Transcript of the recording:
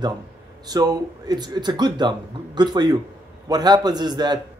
Dumb. So it's a good dumb, good for you. What happens is that